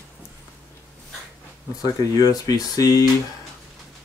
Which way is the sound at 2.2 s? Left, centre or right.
Left.